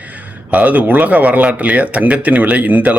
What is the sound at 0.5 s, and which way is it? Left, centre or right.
Speech, right.